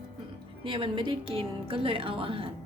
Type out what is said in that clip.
เนี่ยมันไม่ได้กินก็เลยเอาอาหาร